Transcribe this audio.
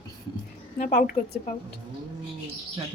না, পাউট করছে, পাউট।